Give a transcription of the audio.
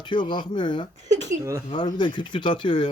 Atıyor kalkmıyor ya. Harbiden küt küt atıyor ya.